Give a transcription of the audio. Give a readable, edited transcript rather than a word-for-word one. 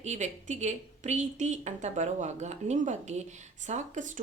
ಈ ವ್ಯಕ್ತಿಗೆ ಪ್ರೀತಿ ಅಂತ ಬರುವಾಗ ನಿಮ್ಮ ಬಗ್ಗೆ ಸಾಕಷ್ಟು.